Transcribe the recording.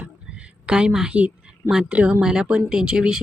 काय माहीत. मात्र मला पण त्यांच्याविषयी.